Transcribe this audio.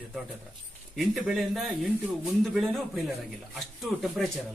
ತೋಟ ಹತ್ರ. 8 ಬೆಳೆಯಿಂದ 8 ಒಂದು ಬೆಳೆನೂ ಫೇಲರ್ ಆಗಿಲ್ಲ, ಅಷ್ಟು ಟೆಂಪರೇಚರ್.